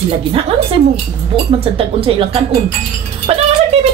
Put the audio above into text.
Sila gina ngano sa mo buot man sad tag unsa ilang kanon. Padala sa.